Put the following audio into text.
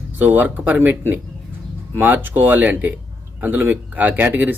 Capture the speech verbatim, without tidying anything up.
So work పర్మిట్ని మార్చుకోవాలి అంటే అందులో మీకు ఆ కేటగిరీ.